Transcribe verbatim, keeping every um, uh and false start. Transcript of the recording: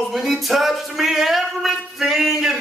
When he touched me, everything in